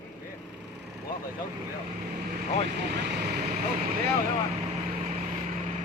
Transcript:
หัวไปเจ้าอยู่แล้ว โอ้ย เจ้าอยู่แล้วใช่ไหม